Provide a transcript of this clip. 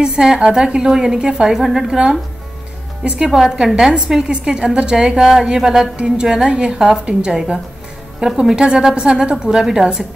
है आधा किलो यानी कि 500 ग्राम। इसके बाद कंडेंस मिल्क इसके अंदर जाएगा। ये वाला टिन जो है ना, ये हाफ टिन जाएगा। अगर आपको मीठा ज़्यादा पसंद है तो पूरा भी डाल सकते।